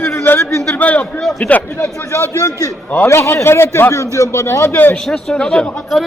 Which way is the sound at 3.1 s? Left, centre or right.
Left.